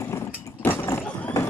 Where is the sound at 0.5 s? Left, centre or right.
Left.